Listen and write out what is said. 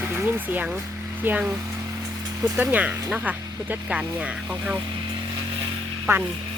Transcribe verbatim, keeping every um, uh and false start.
ได้ยินเสียงเสียง ผู้ตัดหญ้าเนาะค่ะผู้จัดการหญ้าของเฮา ปั่น